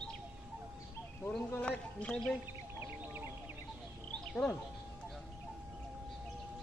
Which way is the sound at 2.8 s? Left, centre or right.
Right.